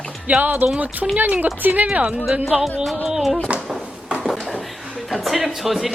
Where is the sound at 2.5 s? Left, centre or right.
Centre.